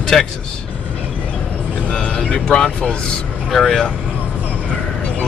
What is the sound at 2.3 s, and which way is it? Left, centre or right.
Speech, left.